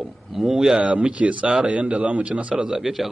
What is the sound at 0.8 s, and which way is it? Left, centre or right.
Speech, right.